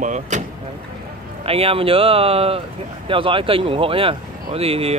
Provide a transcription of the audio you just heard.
Mở. Đấy. Anh em nhớ theo dõi kênh ủng hộ nhá. Có gì thì.